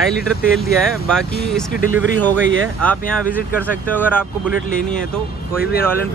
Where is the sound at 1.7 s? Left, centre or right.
Left.